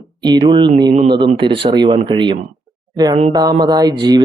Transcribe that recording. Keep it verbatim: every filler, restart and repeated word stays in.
ഇരുൾ നീങ്ങുന്നതും തിരിച്ചറിയുവാൻ കഴിയും. രണ്ടാമതായി ജീവി.